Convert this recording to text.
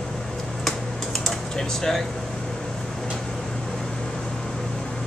Our potato stack.